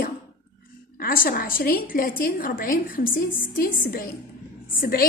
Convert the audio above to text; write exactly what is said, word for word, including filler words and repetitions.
عشرة، عشرين، ثلاثين، أربعين، خمسين، ستين، سبعين، سبعين.